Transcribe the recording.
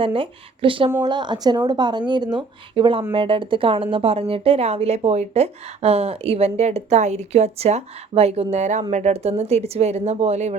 തന്നെ കൃഷ്ണമോള് അച്ഛനോട് പറഞ്ഞിരുന്നു, ഇവൾ അമ്മയുടെ അടുത്ത് കാണുന്ന പറഞ്ഞിട്ട് രാവിലെ പോയിട്ട് ഇവന്റെ അടുത്തായിരിക്കും അച്ഛ, വൈകുന്നേരം അമ്മയുടെ അടുത്തുനിന്ന് തിരിച്ച് വരുന്ന പോലെ.